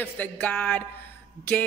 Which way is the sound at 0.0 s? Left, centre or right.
Left.